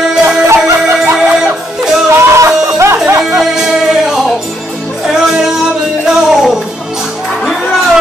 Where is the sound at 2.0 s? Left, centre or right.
Right.